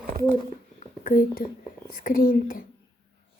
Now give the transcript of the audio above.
Фоткайте, скріньте.